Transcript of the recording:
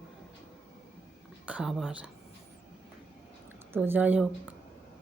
খাবার। তো যাই হোক।